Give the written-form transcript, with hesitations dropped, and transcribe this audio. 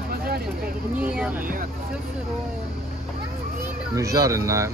Нет, все сырое. Не жареное.